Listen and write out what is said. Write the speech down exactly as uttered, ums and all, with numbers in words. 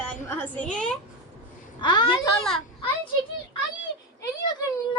Galiba seni. Niye? Ali, Git oğlum. Ali çekil. Ali eli yok elinde.